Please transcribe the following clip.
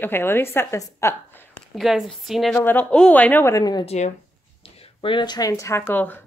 Okay, let me set this up. You guys have seen it a little. Oh, I know what I'm going to do. We're going to try and tackle.